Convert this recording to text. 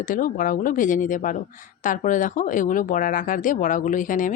তেলেও বড়াগুলো ভেজে নিতে পারো। তারপরে দেখো এগুলো বড়ার আকার দিয়ে বড়াগুলো এখানে আমি।